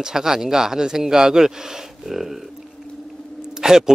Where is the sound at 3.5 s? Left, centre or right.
Right.